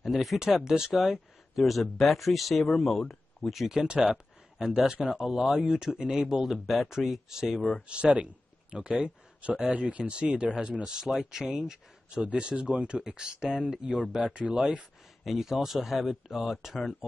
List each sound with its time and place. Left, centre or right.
0.0 s speech: centre
3.8 s speech: centre
7.9 s speech: right
10.8 s speech: centre; by 14.7 s right
14.7 s speech: centre